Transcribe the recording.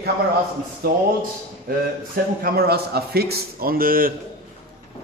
Cameras installed. 7 cameras are fixed on the